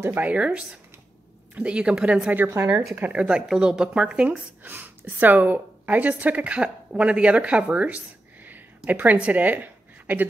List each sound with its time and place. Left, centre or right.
0.0 s a woman's voice: right
2.3 s a woman's voice: right
3.0 s speech: centre
4.6 s a woman's voice: right
8.5 s a sound: right